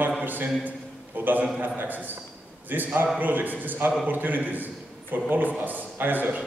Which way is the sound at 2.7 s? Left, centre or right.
Right.